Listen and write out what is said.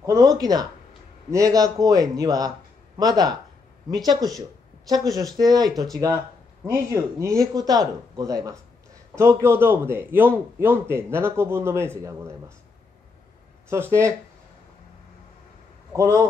この大きな寝屋川公園にはまだ未着手、着手してない土地が22ヘクタールございます。東京ドームで 4.7 個分の面積がございます。そしてこの